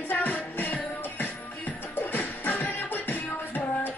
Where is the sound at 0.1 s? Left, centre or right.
Left.